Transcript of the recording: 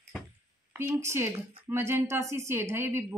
Pink shade, magenta सी shade है, ये भी।